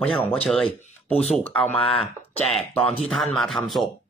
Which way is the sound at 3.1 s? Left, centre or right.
Centre.